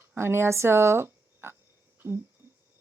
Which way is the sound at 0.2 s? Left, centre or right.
Right.